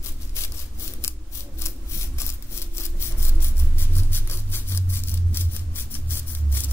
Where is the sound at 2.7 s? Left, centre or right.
Left.